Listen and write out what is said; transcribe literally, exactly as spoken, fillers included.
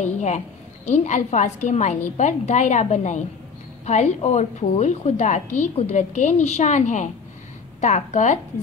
है। इन अल्फाज के मायने पर दायरा बनाएं। फल और फूल खुदा की कुदरत के निशान हैं। ताकत।